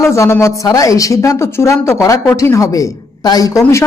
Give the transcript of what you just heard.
জনমত ছাড়া এই সিদ্ধান্ত চূড়ান্ত করা কঠিন হবে। তাই কমিশন।